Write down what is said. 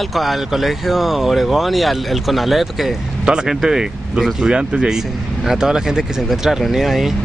Al Colegio Oregón y al CONALEP, que toda la gente de los estudiantes de ahí. Sí, a toda la gente que se encuentra reunida ahí.